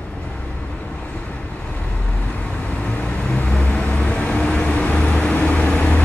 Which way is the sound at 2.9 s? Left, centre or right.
Left.